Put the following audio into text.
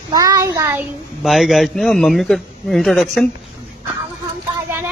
Bye guys. Bye guys ने mummy का introduction. अब हम कहाँ जाना?